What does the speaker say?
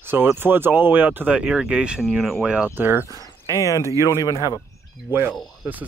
So it floods all the way out to that irrigation unit way out there, and you don't even have a well. This is